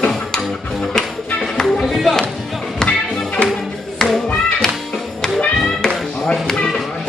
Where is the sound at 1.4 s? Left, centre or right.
Centre.